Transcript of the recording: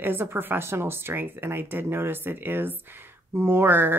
It is a professional strength, and I did notice it is more